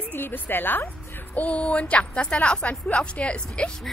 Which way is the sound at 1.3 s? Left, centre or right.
Left.